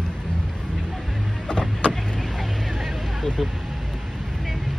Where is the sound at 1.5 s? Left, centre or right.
Left.